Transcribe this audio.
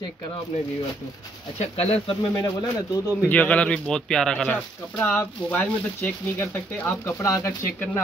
Check करो अपने viewers को। अच्छा कलर सब में मैंने बोला ना दो दो मिल जाएंगे। ये कलर भी बहुत प्यारा कलर है। अच्छा कपड़ा आप मोबाइल में तो चेक नहीं कर सकते, आप कपड़ा आकर चेक करना।